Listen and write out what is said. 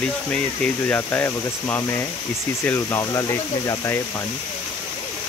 बारिश में ये तेज़ हो जाता है, अब अगस्त माह में है, इसी से लोनावला लेक में जाता है ये पानी।